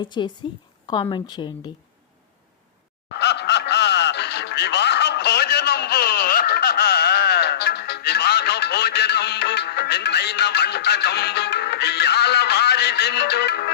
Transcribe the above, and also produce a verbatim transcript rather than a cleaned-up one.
దయచేసి కామెంట్ చేయండి. వివాహ భోజనంబు, వివాహ భోజనంబు, వింతైన వంటకంబు, ఇయ్యాల వారి విందు.